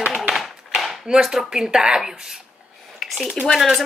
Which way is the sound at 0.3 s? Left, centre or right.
Centre.